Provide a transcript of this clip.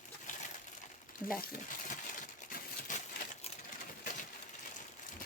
Left.